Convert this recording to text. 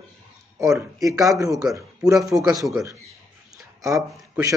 और एकाग्र होकर, पूरा फोकस होकर आप क्वेश्चन।